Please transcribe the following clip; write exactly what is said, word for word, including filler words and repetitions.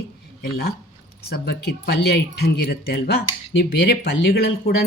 ಎಲ್ಲ ಸಬ್ಬಕ್ಕಿ ಪಲ್ಯ ಇಟ್ಟಂಗಿರುತ್ತೆ ಅಲ್ವಾ? ನೀವು ಬೇರೆ ಪಲ್ಯಗಳಲ್ಲಿ ಕೂಡ.